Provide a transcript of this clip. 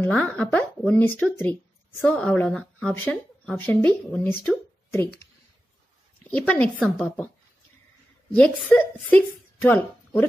அப்போ 1:3. ஸோ அவ்வளோதான். Option B 1:3. இப்போ நெக்ஸ்ட் சம் பார்ப்போம். X 6 12 ஒரு.